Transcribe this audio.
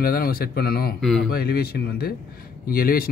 தான் நம்ம செட் பண்ணணும். அப்போ எலிவேஷன் வந்து இங்கே எலிவேஷன்.